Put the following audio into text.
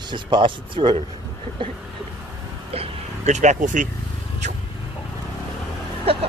Just passing through. Got your back, Wolfie.